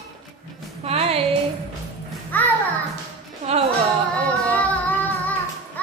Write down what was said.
Hi. Awa. Awa.